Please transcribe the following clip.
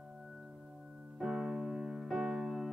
(no speech)